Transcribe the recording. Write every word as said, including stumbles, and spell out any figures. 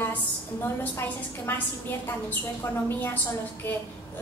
Las, no los países que más inviertan en su economía son los que